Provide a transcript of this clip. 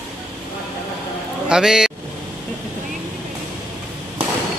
अबे।